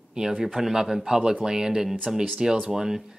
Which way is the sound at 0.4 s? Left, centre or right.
Centre.